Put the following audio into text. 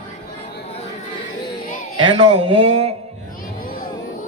એનો હું.